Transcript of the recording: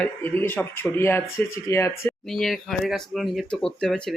এদিকে সব ছড়িয়ে আছে ছিটিয়ে আছে। নিজের ঘরের কাজগুলো নিজের তো করতে হবে, ছেলে।